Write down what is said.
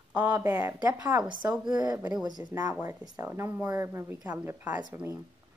All bad. That pie was so good, but it was just not worth it. So no more Marie Callender pies for me.